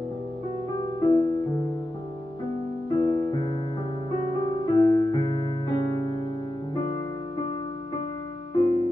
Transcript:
(no speech)